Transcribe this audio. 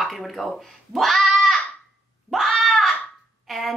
And it would go, blah, blah. And